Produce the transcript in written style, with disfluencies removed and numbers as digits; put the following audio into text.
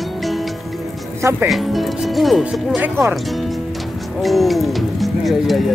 Sampai 10 ekor. Oh, iya.